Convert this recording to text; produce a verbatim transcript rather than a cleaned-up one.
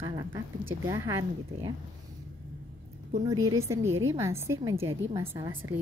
Langkah-langkah pencegahan gitu ya. Bunuh diri sendiri masih menjadi masalah.